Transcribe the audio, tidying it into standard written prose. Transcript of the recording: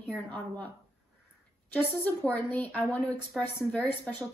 Here in Ottawa. Just as importantly, I want to express some very special